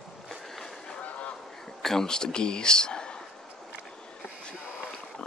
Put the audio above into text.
Here comes the geese.